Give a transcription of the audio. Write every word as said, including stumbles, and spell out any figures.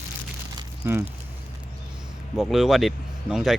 อืม บอกเลยว่าเด็ดน้องชาย